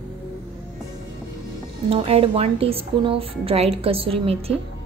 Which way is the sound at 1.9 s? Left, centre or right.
Right.